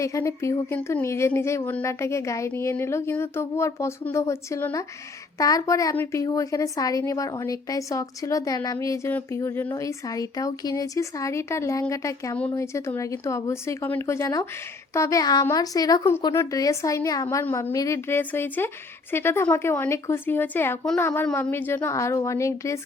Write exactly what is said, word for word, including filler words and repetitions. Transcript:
এখানে পিহু কিন্তু নিজে নিজেই ওড়নাটাকে গায়ে নিয়ে নিল, কিন্তু তবুও আর পছন্দ হচ্ছিল না। তারপরে আমি পিহু এখানে শাড়ি নেবার অনেকটাই শখ ছিল, দেন আমি এই জন্য পিহুর জন্য এই শাড়িটাও কিনেছি। শাড়িটার লেহেঙ্গাটা কেমন হয়েছে তোমরা কিন্তু অবশ্যই কমেন্ট করে জানাও। তবে আমার সেরকম কোনো ড্রেস হয়নি, আমার মাম্মিরই ড্রেস হয়েছে, সেটাতে আমাকে অনেক খুশি হয়েছে। এখনও আমার মাম্মির জন্য আরও অনেক ড্রেস।